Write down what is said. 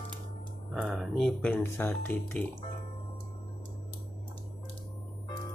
นี่เป็นสถิติ